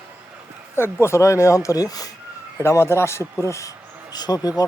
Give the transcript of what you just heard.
এক বছর হয় না এখন তরি। এটা আমাদের আশিপুরের শফিক।